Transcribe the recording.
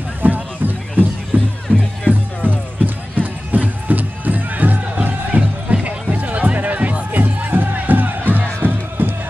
Okay, which one looks better with my skin?